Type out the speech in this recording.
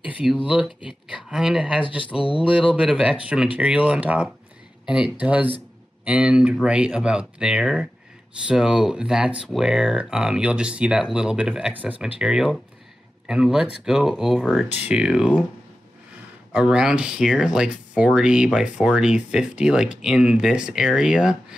If you look, it kind of has just a little bit of extra material on top, and it does end right about there. So that's where you'll just see that little bit of excess material. And let's go over to around here, like 40 by 40, 50, like in this area.